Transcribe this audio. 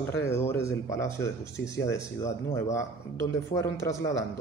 Alrededores del Palacio de Justicia de Ciudad Nueva, donde fueron trasladando.